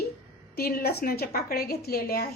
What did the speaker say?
3 लसणाच्या पाकळ्या घेतलेल्या आहेत.